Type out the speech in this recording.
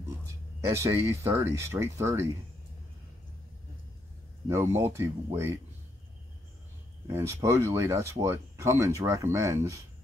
SAE 30, straight 30. No multi-weight. And supposedly that's what Cummins recommends.